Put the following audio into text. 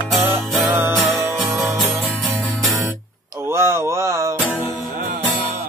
Oh, oh, oh.